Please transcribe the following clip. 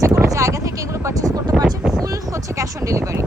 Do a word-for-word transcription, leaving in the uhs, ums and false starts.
যে কোনো জায়গা থেকে এগুলো পারচেস করতে পারছেন, ফুল হচ্ছে cash on delivery.